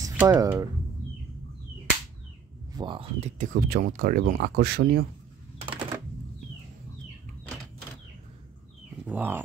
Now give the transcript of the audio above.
Fire. Wow, দেখতে খুব চমৎকার এবং আকর্ষণীয়। ওয়াও।